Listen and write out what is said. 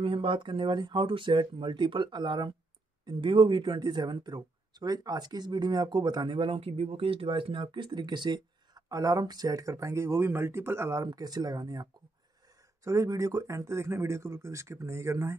में हम बात करने वाले how to set multiple alarm in Vivo V27 Pro। So आज की इस वीडियो में आपको बताने वाला हूँ कि वीवो के इस डिवाइस में आप किस तरीके से अलार्म सेट कर पाएंगे, वो भी मल्टीपल अलार्म कैसे लगाने हैं आपको। सो इस वीडियो को एंड तक देखना, वीडियो को बिल्कुल स्किप नहीं करना है।